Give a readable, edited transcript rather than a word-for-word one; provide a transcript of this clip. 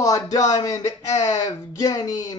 Diamond Evgeny